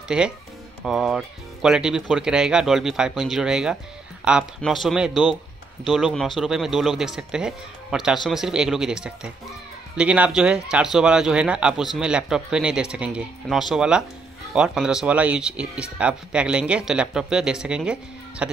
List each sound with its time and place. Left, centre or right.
0.1 s speech: centre